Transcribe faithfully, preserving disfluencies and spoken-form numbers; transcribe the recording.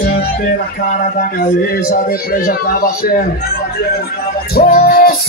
Pela cara da minha ex, a deprê já tá batendo. Oh,